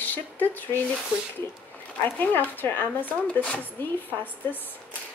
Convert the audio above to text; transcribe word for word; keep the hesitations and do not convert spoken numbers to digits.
Shipped it really quickly. I think after Amazon, this is the fastest.